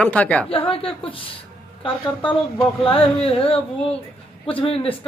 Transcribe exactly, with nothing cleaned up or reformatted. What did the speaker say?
था क्या? यहाँ के कुछ कार्यकर्ता लोग बौखलाए हुए हैं, अब वो कुछ भी निष्कर्ष।